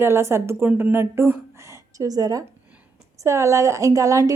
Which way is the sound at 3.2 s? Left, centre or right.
Right.